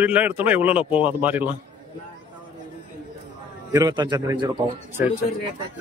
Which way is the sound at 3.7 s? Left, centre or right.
Centre.